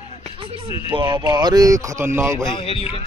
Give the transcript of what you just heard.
बाबा अरे खतरनाक भाई।